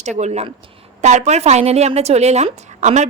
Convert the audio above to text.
করলাম। তারপর ফাইনালি আমরা চলে এলাম আমার।